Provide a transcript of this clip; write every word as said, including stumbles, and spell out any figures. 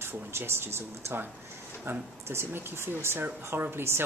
And gestures all the time. Um, does it make you feel so horribly self?